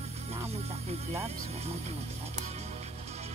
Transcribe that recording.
Naa man ta ako'y gloves, wa man ko na gloves.